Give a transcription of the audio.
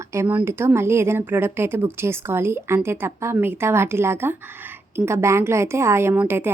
అమౌంట్తో మళ్ళీ ఏదైనా ప్రోడక్ట్ అయితే బుక్ చేసుకోవాలి. అంతే తప్ప మిగతా వాటిలాగా ఇంకా బ్యాంక్లో అయితే ఆ అమౌంట్ అయితే.